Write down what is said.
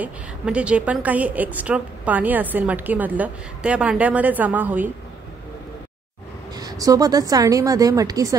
म्हणजे जे पण काही एक्स्ट्रा पाणी असेल मटकीमधलं ते या भांड्यामध्ये जमा होईल. सोबतच चाळणीमध्ये मटकी.